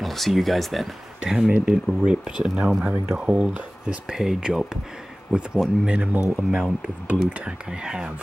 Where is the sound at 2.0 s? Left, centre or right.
Centre.